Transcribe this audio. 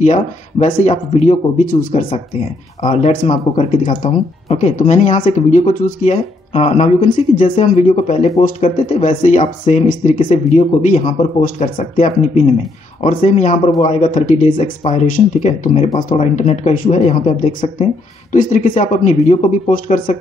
किया वैसे ही आप वीडियो को भी चूज़ कर सकते हैं। लेट्स मैं आपको करके दिखाता हूँ। ओके, तो मैंने यहाँ से एक वीडियो को चूज़ किया है। Now you can see कि जैसे हम वीडियो को पहले पोस्ट करते थे वैसे ही आप सेम इस तरीके से वीडियो को भी यहाँ पर पोस्ट कर सकते हैं अपनी पिन में। और सेम यहाँ पर वो आएगा 30 डेज एक्सपायरेशन, ठीक है। तो मेरे पास थोड़ा इंटरनेट का इशू है, यहाँ पे आप देख सकते हैं। तो इस तरीके से आप अपनी वीडियो को भी पोस्ट कर सकते।